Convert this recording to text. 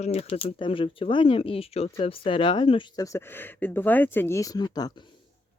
Хризантем живцюванням, і що це все реально, що це все відбувається дійсно так.